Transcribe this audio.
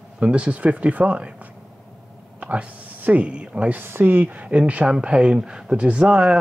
And this is 55. I see in champagne the desire.